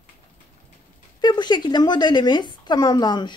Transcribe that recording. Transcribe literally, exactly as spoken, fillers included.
Ve bu şekilde modelimiz tamamlanmış.